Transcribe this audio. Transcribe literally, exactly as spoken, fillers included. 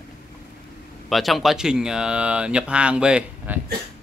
Và trong quá trình uh, nhập hàng về đấy,